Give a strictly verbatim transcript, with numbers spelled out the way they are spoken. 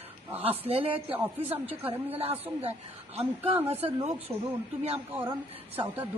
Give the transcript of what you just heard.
आसलेले ते ऑफिस आमचें खरें म्हणजे जाल्यार आसूंक जाय. आमकां हांगासर लोक सोडून तुमी आमकां व्हरोन सावथा.